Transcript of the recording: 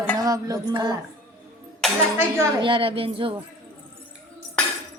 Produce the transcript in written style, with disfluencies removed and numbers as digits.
નવા બ્લોગમાં. વ્યારાબેન જોવો.